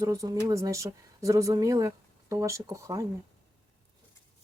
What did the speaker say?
Зрозуміли, хто ваше кохання.